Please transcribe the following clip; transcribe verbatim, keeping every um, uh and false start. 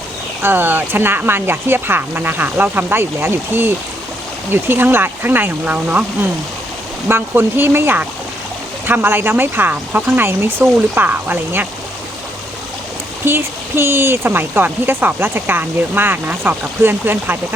เอ่อชนะมันอยากที่จะผ่านมันนะคะเราทำได้อยู่แล้วอยู่ที่อยู่ที่ข้างในข้างในของเราเนาะอืม บางคนที่ไม่อยาก ทำอะไรแล้วไม่ผ่าน เพราะข้างในไม่สู้หรือเปล่าอะไรเงี้ย พี่พี่สมัยก่อนพี่ก็สอบราชการเยอะมากนะ สอบกับเพื่อนเพื่อนพายไปก็